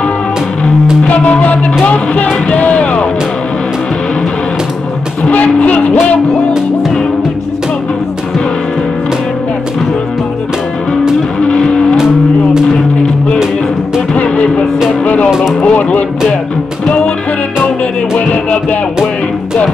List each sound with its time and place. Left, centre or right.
1.0 s speech: left
5.2 s speech: left
11.3 s vehicle: centre
14.1 s music: left
15.6 s speech: left
18.2 s music: left